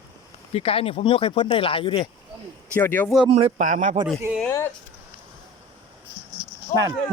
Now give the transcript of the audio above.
ปีกายนี่ผมยกให้เพิ่นได้หลายอยู่ดิ เที่ยวเดียวเวิ้มเลยป่ามาพอดี นั่น